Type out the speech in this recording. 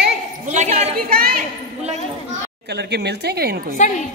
Colour के मिलते हैं क्या इनको?